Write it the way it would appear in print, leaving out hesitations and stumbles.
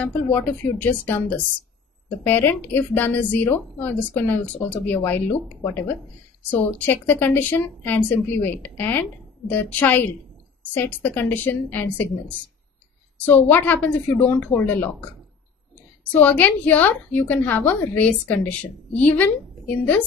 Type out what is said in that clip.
Example, what if you just done this? The parent, if done is 0, this can also be a while loop, whatever. So check the condition and simply wait. And the child sets the condition and signals. So what happens if you don't hold a lock? So again here you can have a race condition. Even in this.